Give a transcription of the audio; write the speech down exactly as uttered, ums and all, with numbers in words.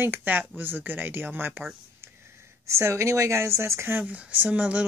Think that was a good idea on my part. So anyway, guys, that's kind of some of my little